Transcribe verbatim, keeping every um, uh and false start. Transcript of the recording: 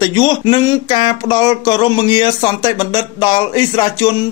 តិយសនិងការផ្ដល់គោរមងារសន្តិបណ្ឌិតដល់ឥស្សរជន។